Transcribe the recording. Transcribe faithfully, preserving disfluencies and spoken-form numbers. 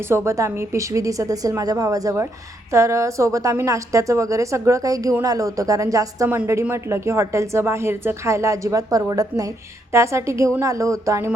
सोबत आम्ही पिशवी दिसत असेल माझ्या भावाजवळ, तर सोबत आम्ही नाश्त्याचं वगैरे सगळं काही घेऊन आलो होतो, कारण जास्त मंडळी म्हटलं की हॉटेलचं बाहेरचं खायला अजिबात परवडत नाही, त्यासाठी घेऊन आलो होतो. आणि.